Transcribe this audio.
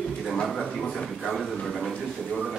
Y demás relativos y aplicables del Reglamento Interior de la